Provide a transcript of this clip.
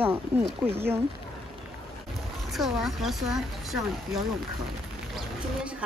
穆桂英。测完核酸上游泳课。今天是。